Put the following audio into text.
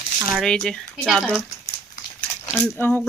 আর এই যে চাদর।